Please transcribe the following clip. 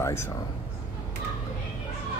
Song.